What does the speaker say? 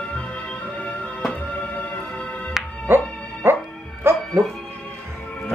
Oh, oh, oh, nope.